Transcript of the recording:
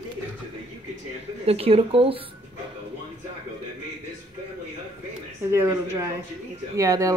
The cuticles. They're a little dry. Yeah, they're a